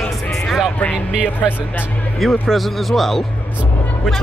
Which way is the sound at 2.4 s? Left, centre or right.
Centre.